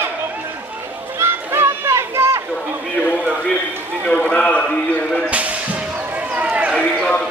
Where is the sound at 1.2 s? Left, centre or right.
Right.